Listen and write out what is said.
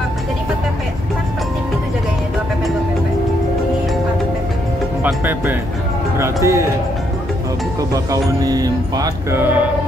Jadi 4 PP kan per tim gitu jaganya, 2 PP 2 PP. Jadi 4 PP. 4 PP. Berarti ke Bakauheni 4, ke